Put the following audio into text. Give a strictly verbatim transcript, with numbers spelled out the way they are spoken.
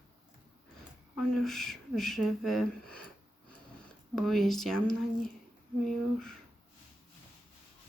On już żywy, bo jeździłam na nim już.